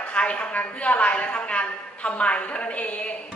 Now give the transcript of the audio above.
ใครทำงานเพื่ออะไรและทำงานทำไมเท่านั้นเอง